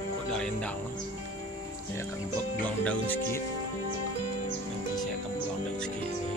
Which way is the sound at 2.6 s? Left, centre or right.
Centre.